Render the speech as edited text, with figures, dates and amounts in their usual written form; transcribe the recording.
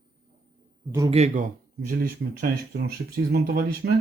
Drugiego wzięliśmy część, którą szybciej zmontowaliśmy.